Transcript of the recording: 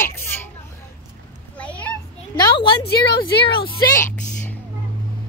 No, 1006.